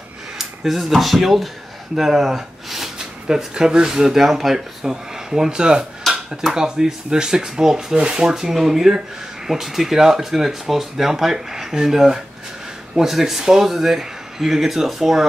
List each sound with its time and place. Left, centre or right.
0.4 s speech: centre